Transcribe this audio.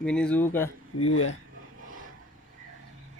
Mini zoo का view है।